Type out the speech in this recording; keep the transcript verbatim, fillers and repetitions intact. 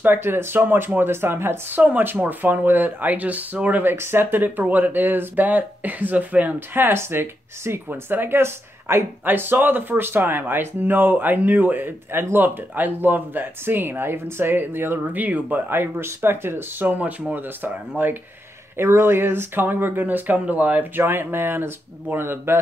Respected it so much more this time, had so much more fun with it. I just sort of accepted it for what it is. That is a fantastic sequence that I guess I, I saw the first time. I know, I knew it, I loved it. I loved that scene. I even say it in the other review, but I respected it so much more this time. Like, it really is comic book goodness come to life. Giant Man is one of the best.